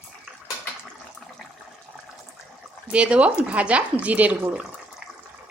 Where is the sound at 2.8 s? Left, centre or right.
Centre.